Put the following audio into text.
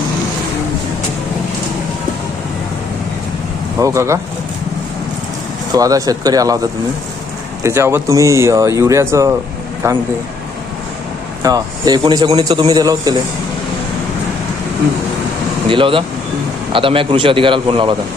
हो काका, तो आता शेतकरी आला होता, तुम्ही त्याच्याबाबत तुम्ही युरियाचं काय म्हणते, हां, ते 1919चं तुम्ही दिलं होतं त्याला, दिलं होतं. आता मी कृषी अधिकाऱ्याला फोन लावला होता.